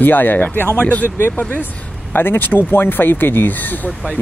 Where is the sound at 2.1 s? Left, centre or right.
Left.